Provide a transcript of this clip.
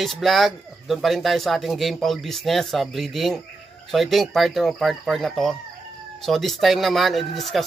Today's vlog, doon pa rin tayo sa ating game fowl business, sa breeding. So I think part 3 o part 4 na to. So this time naman, i-discuss